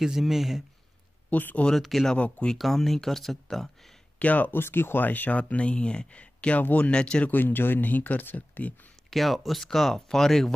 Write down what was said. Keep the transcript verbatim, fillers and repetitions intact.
के ज़िम्मे है? उस औरत के अलावा कोई काम नहीं कर सकता? क्या उसकी ख्वाहिशात नहीं हैं? क्या वो नेचर को एंजॉय नहीं कर सकती? क्या उसका फ़ारिग?